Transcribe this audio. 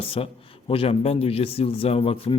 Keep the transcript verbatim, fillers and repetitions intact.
Hocam ben de ücretsiz yıldızname baktırmak